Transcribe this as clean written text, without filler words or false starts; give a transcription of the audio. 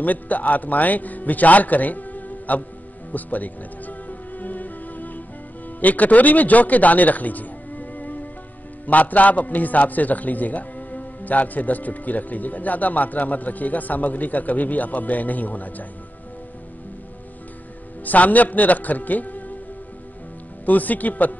निमित्त आत्माएं विचार करें। अब उस पर एक नजर। एक कटोरी में जौ के दाने रख लीजिए, मात्रा आप अपने हिसाब से रख लीजिएगा, 4, 6, 10 चुटकी रख लीजिएगा, ज्यादा मात्रा मत रखिएगा, सामग्री का कभी भी अपव्यय नहीं होना चाहिए। सामने अपने रख करके तुलसी की पत्ती।